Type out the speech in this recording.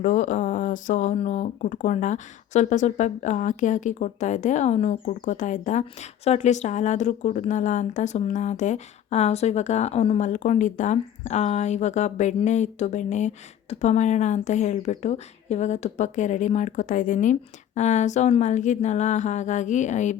So ಅವನು ಕುಡ್ಕೊಂಡ. ಸ್ವಲ್ಪ ಸ್ವಲ್ಪ ಹಾಕಿ ಹಾಕಿ ಕೊಡ್ತಾಯಿದ್ದೆ, ಅವನು ಕುಡ್ಕೋತಾ ಇದ್ದ. So at least ಹಾಲಾದರೂ ಕುಡಿದ್ನಲ್ಲ ಅಂತ ಸುಮ್ಮನಾದೆ. ಸೊ ಇವಾಗ ಅವನು ಮಲ್ಕೊಂಡಿದ್ದ. ಇವಾಗ ಬೆಣ್ಣೆ ಇತ್ತು, ಬೆಣ್ಣೆ ತುಪ್ಪ ಮಾಡೋಣ ಅಂತ ಹೇಳಿಬಿಟ್ಟು ಇವಾಗ ತುಪ್ಪಕ್ಕೆ ರೆಡಿ ಮಾಡ್ಕೋತಾ ಇದ್ದೀನಿ. ಸೊ ಅವ್ನು ಮಲಗಿದ್ನಲ್ಲ, ಹಾಗಾಗಿ.